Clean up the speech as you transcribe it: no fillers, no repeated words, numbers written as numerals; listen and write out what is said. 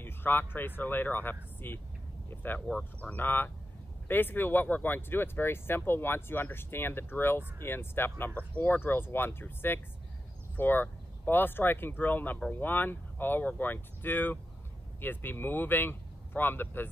use ShotTracer later. I'll have to see if that works or not. Basically what we're going to do, it's very simple once you understand the drills in step number 4, drills 1 through 6. For ball striking drill number 1, all we're going to do is be moving from the